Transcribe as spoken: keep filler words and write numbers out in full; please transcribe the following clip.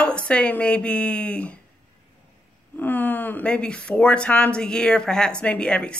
I would say maybe, mm, maybe four times a year, perhaps maybe every